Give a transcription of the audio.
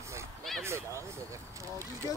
Nó đánh này đỡ được rồi.